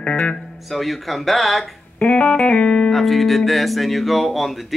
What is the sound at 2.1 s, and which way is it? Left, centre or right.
Speech, left.